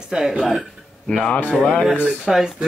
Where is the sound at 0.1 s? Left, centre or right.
Centre.